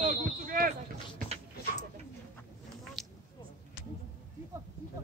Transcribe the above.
Gut zu gehen!